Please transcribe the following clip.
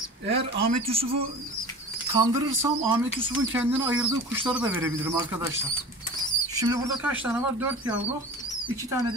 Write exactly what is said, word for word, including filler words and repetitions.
Eğer Ahmet Yusuf'u kandırırsam Ahmet Yusuf'un kendine ayırdığı kuşları da verebilirim arkadaşlar. Şimdi burada kaç tane var? dört yavru. iki tane de.